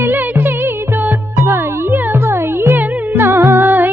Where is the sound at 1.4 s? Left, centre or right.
Right.